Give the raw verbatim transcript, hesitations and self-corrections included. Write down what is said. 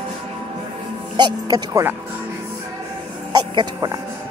এই কাটি করা, এই কাটি করা।